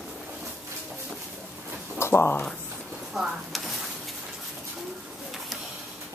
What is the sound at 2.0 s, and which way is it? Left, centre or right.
Speech, left.